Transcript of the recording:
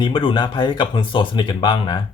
นี้มาดูหน้าไพ่ให้กับคนโสดสนิทกันบ้างนะ